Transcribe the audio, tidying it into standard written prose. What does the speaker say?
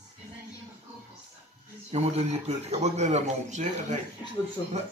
Je moet in die put, wat wil hem op zeggen?